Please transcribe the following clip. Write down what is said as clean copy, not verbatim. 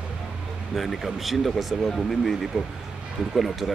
Na nikamshinda kwa sababu mimi kulikuwa na utaratibu.